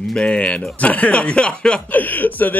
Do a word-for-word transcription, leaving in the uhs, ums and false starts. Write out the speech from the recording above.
Man. So.